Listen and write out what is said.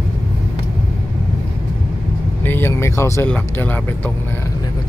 นี่ยังไม่เข้าเส้นหลักยะลาเบตงนะเนี่ยก็